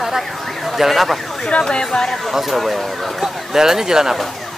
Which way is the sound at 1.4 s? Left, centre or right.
Left.